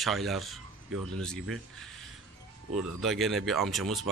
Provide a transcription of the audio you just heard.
Çaylar gördüğünüz gibi. Burada da gene bir amcamız.